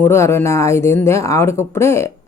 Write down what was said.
65 ఉంది. ఆవిడకప్పుడే.